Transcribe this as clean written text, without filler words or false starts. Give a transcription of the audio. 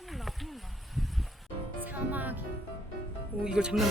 사마귀. 오, 이걸 잡는.